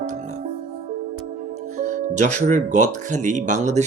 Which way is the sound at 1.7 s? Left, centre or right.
Right.